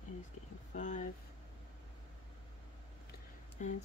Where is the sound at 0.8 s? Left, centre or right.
Left.